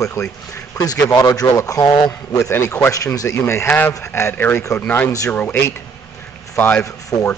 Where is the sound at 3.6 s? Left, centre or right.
Left.